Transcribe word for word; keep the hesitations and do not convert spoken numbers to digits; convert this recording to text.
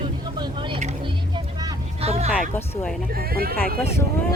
คนขายก็สวยนะคะ คนขายก็สวย